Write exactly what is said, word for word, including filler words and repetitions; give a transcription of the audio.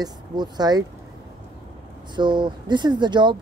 Both side. So this is the job.